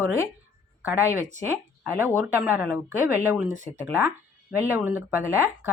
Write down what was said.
ஒரு கடாய் வச்சு அதில் ஒரு டம்ளர் அளவுக்கு வெள்ளை உளுந்து சேர்த்துக்கலாம். வெள்ளை உளுந்துக்கு பதிலாக.